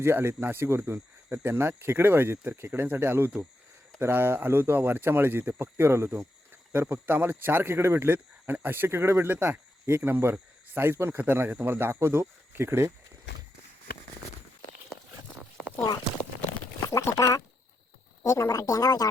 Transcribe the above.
जे आलेत नाशिकवरतून, तर त्यांना खेकडे पाहिजेत, तर खेकड्यांसाठी आलो होतो. तर आलो होतो वरच्या माळ्याची इथे पट्टीवर आलो होतो. तर फक्त आम्हाला चार खेकडे भेटलेत आणि असे खेकडे भेटलेत ना, एक नंबर. साईज पण खतरनाक आहे. तुम्हाला दाखवतो खेकडे. असला खेकडा एक नंबर. डेंगा.